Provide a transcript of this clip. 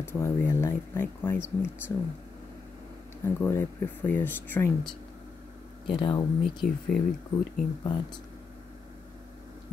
While we are alive. Likewise, me too. And God, I pray for your strength, that I will make a very good impact.